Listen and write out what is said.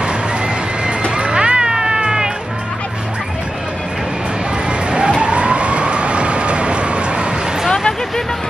Hi! Oh, maganda ng